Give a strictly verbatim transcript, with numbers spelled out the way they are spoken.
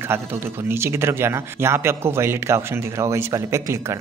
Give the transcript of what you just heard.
दिखा देता हूँ। देखो नीचे की तरफ जाना, यहाँ पे आपको वॉलेट का ऑप्शन दिख रहा होगा, इस वाले पे क्लिक करना।